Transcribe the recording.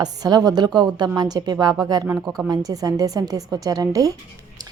అస్సలు వదులుకోవద్దమ్మా అని చెప్పి బాబాగారు మనకు ఒక మంచి సందేశం తీసుకొచ్చారండి.